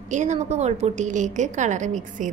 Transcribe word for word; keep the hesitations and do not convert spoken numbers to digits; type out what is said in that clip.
ഇനി നമുക്ക് വോൾപുട്ടിയിലേക്ക് colour mix ചെയ്ത്.